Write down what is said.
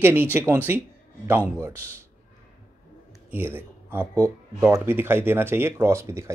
के नीचे कौन सी? डाउनवर्ड्स। ये देखो, आपको डॉट भी दिखाई देना चाहिए, क्रॉस भी दिखाई।